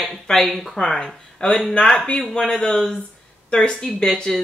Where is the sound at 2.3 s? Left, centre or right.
Centre.